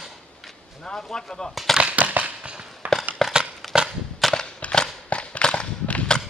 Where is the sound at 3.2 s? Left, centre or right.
Centre.